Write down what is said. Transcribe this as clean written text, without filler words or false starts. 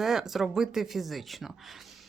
Зробити фізично.